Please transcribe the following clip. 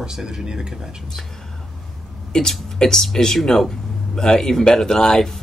Say the Geneva Conventions? It's as you know, even better than I.